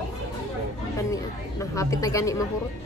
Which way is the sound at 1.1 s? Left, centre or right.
Centre.